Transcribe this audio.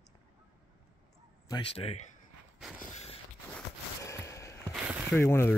Nice day. I'll show you one of the